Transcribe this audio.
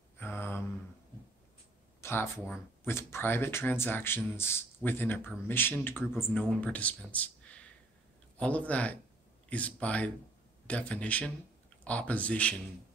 platform with private transactions within a permissioned group of known participants. All of that is by definition opposition.